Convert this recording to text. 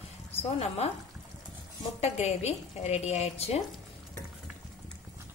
So நம்ம முட்டை gravy ready ஆயிடுச்சு.